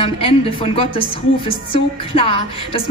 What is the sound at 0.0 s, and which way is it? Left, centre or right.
A woman's voice, centre.